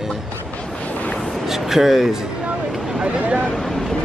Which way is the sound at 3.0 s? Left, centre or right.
Right.